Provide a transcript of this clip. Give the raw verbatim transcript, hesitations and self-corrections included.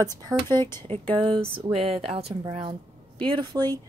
It's perfect. It goes with Alton Brown beautifully.